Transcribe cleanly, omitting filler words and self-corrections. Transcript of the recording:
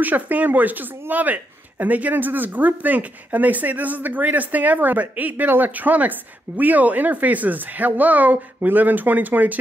Prusa fanboys just love it. And they get into this groupthink and they say this is the greatest thing ever. But 8-bit electronics, wheel interfaces, hello, we live in 2022.